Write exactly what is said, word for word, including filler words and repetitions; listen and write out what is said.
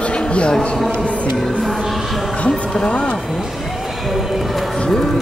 Ja, ist wirklich süß. Ganz brav, oder? Jö.